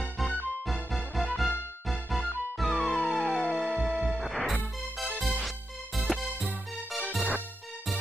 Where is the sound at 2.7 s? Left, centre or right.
Right.